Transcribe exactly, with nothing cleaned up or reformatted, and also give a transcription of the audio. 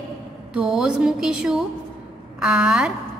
Those મૂકીશું. R.